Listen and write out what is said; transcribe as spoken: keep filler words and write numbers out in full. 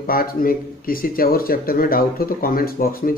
Part में किसी और चैप्टर में डाउट हो तो कमेंट्स बॉक्स में।